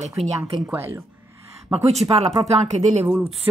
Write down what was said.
Quindi anche in quello. Ma qui ci parla proprio anche dell'evoluzione.